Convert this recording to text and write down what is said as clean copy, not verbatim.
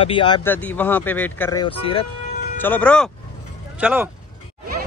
अभी आप दादी वहाँ पे वेट कर रहे हैं और सीरत। चलो ब्रो चलो।